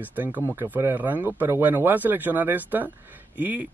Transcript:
Estén como que fuera de rango. Pero bueno, voy a seleccionar esta y